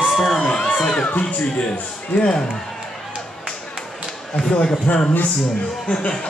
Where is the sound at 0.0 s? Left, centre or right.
Centre.